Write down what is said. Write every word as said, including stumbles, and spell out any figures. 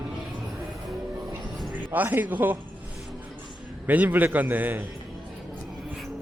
아이고, 맨인 블랙 같네.